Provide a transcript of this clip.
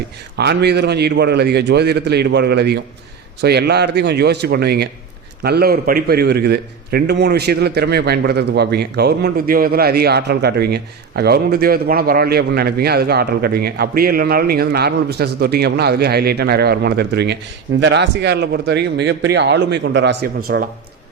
ஆன்மீகத்தில் கொஞ்சம் ஈடுபாடுகள் அதிகம், ஜோதிடத்தில் ஈடுபாடுகள் அதிகம். ஸோ எல்லா இடத்தையும் கொஞ்சம் யோசிச்சு பண்ணுவீங்க. நல்ல ஒரு படிப்பறிவு இருக்குது. 2-3 விஷயத்தில் திறமையை பயன்படுத்துறதுக்கு பார்ப்பீங்க. கவர்மெண்ட் உத்தியோகத்தில் அதிக ஆற்றல் காட்டுவீங்க. கவர்மெண்ட் உத்தியோகத்துக்கு போனால் பரவாயில்லையே அப்படின்னு நினைப்பீங்க, அதுக்கும் ஆற்றல் காட்டுவீங்க. அப்படியே இல்லைனாலும் நீங்கள் வந்து நார்மல் பிஸ்னஸ் தொட்டிங்க அப்படின்னா அதுலேயும் ஹைலைட்டாக நிறைய வருமானத்தை எடுத்துருவீங்க. இந்த ராசிக்காரில் பொறுத்த வரைக்கும் மிகப்பெரிய ஆளுமை கொண்ட ராசி அப்படின்னு சொல்லலாம்.